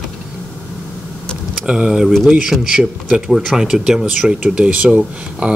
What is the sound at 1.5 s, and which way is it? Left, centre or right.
Speech, centre.